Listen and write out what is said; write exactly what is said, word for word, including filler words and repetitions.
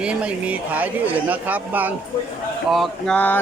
นี้ไม่มีขายที่อื่นนะครับ บาง ออกงาน